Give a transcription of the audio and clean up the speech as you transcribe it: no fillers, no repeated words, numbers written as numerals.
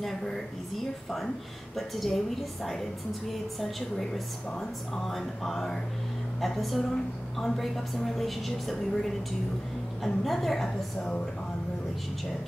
Never easy or fun, but today we decided, since we had such a great response on our episode on breakups and relationships, that we were going to do another episode on relationships.